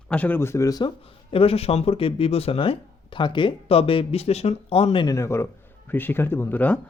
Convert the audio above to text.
আশা করি বুঝতে পেরেছো। এবার সম্পর্কে বিবেচনায় থাকে তবে বিশ্লেষণ অন্যায় নির্ণয় করো। প্রিয় শিক্ষার্থী বন্ধুরা,